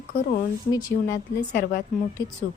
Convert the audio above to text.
करून मी जीवनातली सर्वात मोठी चूक.